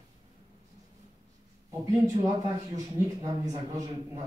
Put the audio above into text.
Po 5 latach już nikt nam nie zagrozi.